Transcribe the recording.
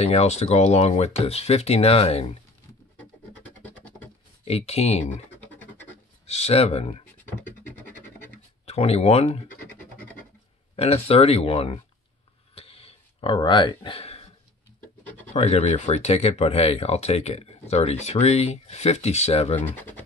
Else to go along with this. 59, 18, 7, 21, and a 31. All right. Probably going to be a free ticket, but hey, I'll take it. 33, 57,